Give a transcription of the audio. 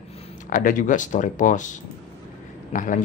Ada juga story post. Nah, lanjut.